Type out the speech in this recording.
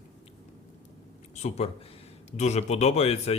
Супер. Дуже подобається.